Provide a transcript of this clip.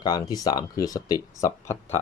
การที่ 3 คือสติสัพพัตถ